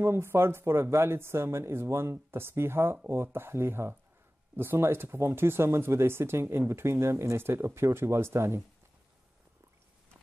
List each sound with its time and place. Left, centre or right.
0.0 s speech: right